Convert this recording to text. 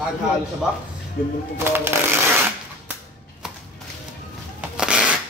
Halo sa box. Ganda ng pagkakala.